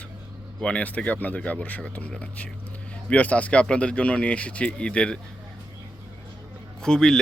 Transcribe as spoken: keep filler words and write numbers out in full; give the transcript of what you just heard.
One years থেকে আপনাদেরকে আবার স্বাগতম জানাচ্ছি। ভিউয়ার্স, আজকে আপনাদের জন্য নিয়ে এসেছি ঈদের খুবই।